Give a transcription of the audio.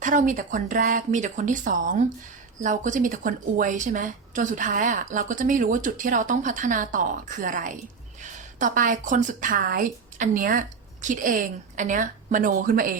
ถ้าเรามีแต่คนแรกมีแต่คนที่สอง เราก็จะมีแต่คนอวยใช่ไหมจนสุดท้ายอ่ะเราก็จะไม่รู้ว่าจุดที่เราต้องพัฒนาต่อคืออะไร ต่อไปคนสุดท้าย อันเนี้ยคิดเอง อันเนี้ยมโนขึ้นมาเอง